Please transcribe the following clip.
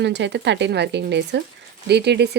నుంచి అయితే 13 working days. DTDC.